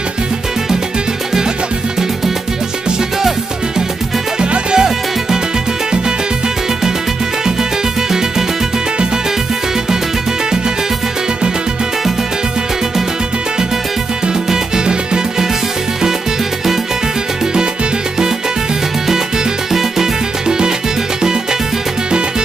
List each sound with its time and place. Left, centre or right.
4.4 s music: centre
14.2 s music: centre
19.7 s music: centre
20.4 s music: centre